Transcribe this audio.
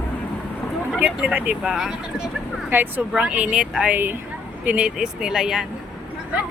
Ang cute nila, di ba? Kahit sobrang init ay tinitiis nila yan.